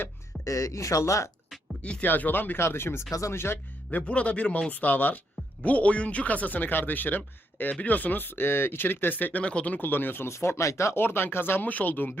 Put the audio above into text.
İnşallah ihtiyacı olan bir kardeşimiz kazanacak. Ve burada bir mouse daha var. Bu oyuncu kasasını kardeşlerim, biliyorsunuz içerik destekleme kodunu kullanıyorsunuz Fortnite'ta. Oradan kazanmış olduğum